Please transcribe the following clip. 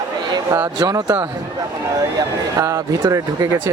জনতা ভিতরে ঢুকে গেছে।